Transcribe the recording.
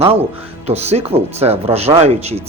То сиквел — це вражаючий.